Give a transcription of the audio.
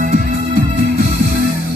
(no speech)